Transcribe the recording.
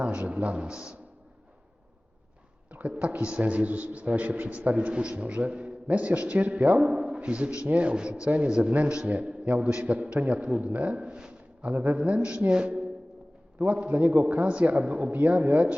Dla nas. Trochę taki sens Jezus stara się przedstawić uczniom, że Mesjasz cierpiał fizycznie, odrzucenie, zewnętrznie miał doświadczenia trudne, ale wewnętrznie była to dla niego okazja, aby objawiać.